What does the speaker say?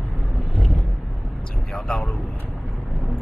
整条道路。